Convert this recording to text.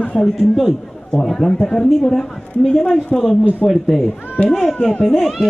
Liquindoy o a la planta carnívora, me llamáis todos muy fuerte. ¡Peneque, peneque,